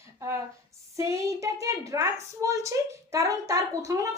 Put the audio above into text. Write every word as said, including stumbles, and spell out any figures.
আহ, সেইটাকে ড্রাগস বলছি, কারণ তার কোথাও না।